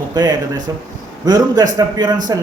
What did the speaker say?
ഏകദേശം വെറും guest appearance അല്ല.